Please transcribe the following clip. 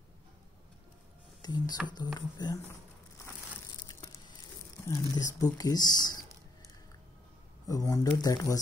302 रुपये। And this book is A Wonder That Was.